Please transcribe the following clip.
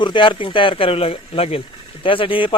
Earthing तयार करावी लागेल. त्यासाठी हे.